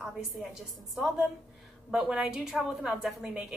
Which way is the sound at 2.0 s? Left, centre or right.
Centre.